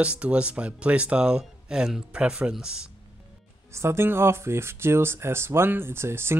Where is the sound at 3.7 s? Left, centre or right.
Right.